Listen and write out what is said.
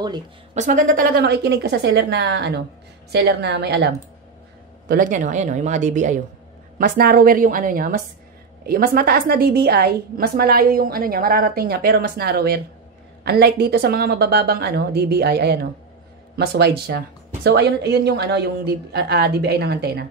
Mas maganda talaga makikinig ka sa seller na ano, seller na may alam. Tulad niya, no, ayan oh, yung mga DBI oh. Mas narrower yung ano niya, mas mataas na DBI, mas malayo yung ano niya, mararating niya, pero mas narrower. Unlike dito sa mga mabababang ano, DBI, ayan oh, mas wide siya. So ayun yung ano, yung DBI ng antena.